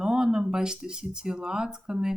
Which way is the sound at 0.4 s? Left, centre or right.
Centre.